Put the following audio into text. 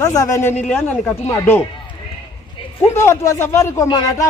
Sasa venye nilienda nikatuma do. Kumbe watu wa Safaricom wanataka.